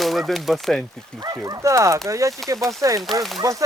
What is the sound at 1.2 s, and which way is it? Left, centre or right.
Speech, right.